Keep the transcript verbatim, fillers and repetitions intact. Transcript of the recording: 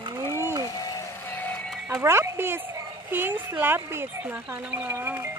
นี่ A rabbit, pink rabbit นะคะน้องๆ